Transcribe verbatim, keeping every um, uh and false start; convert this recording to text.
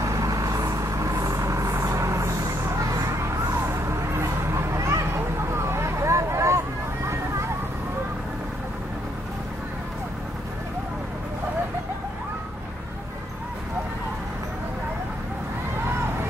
(no speech)